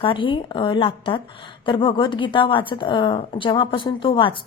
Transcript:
ही लागतात. तर भगवद्गीता वाचत जेव्हापासून तो वाचतो.